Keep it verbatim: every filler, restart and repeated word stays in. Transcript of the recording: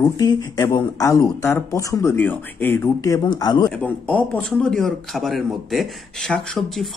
রুটি এবং আলু তার পছন্দনীয়। এই রুটি এবং আলু এবং অপছন্দনীয় খাবারের মধ্যে শাকসবজি।